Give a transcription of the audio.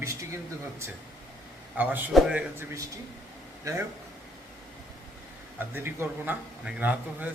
বৃষ্টি কিন্তু হচ্ছে, আবার শুরু হয়ে গেছে বৃষ্টি। যাই হোক, আর দেরি করবো না, অনেক রাতও হয়েছে।